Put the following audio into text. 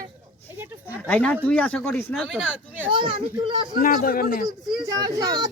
এই না, তুই আশা করিস না তো। না, দরকার নেই। যাও যাও।